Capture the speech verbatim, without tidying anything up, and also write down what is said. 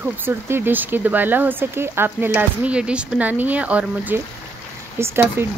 खूबसूरती डिश की दोबाला हो सके। आपने लाजमी ये डिश बनानी है और मुझे इसका फीडबैक।